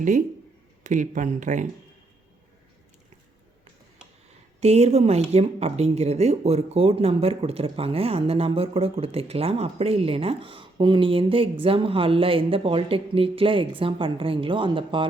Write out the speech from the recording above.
Fill பண்ணுறேன். தேர்வு மையம் அப்படிங்கிறது ஒரு கோட் நம்பர் கொடுத்துருப்பாங்க. அந்த நம்பர் கூட கொடுத்துக்கலாம். அப்படி இல்லைன்னா நீங்கள் எந்த எக்ஸாம் ஹாலில், எந்த பாலிடெக்னிக்கில் எக்ஸாம் பண்ணுறீங்களோ அந்த.